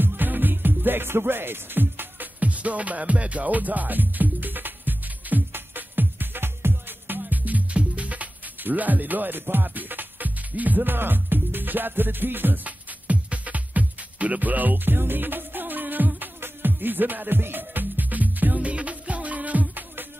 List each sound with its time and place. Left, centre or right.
0.0 s music: right
2.4 s music: right
7.2 s music: right
12.6 s music: right